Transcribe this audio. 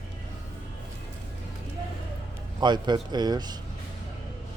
iPad Air.